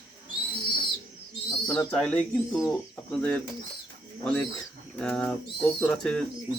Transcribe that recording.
আপনারা চাইলেই কিন্তু আপনাদের অনেক কবুতর আছে।